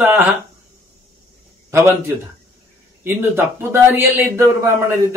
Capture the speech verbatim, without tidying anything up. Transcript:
ಭವಂತ್ಯುತ. ಇನ್ನು ತಪ್ಪು ದಾರಿಯಲ್ಲೇ ಇದ್ದವರು ಬ್ರಾಹ್ಮಣರಿದ್ದರೆ.